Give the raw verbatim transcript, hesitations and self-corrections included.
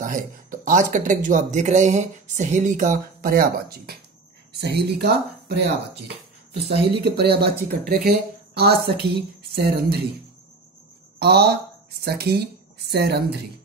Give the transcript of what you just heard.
है। तो आज का ट्रिक जो आप देख रहे हैं, सहेली का पर्यायवाची, सहेली का पर्यायवाची। तो सहेली के पर्यायवाची का ट्रिक है आ सखी सैरंध्री, आ सखी सैरंध्री।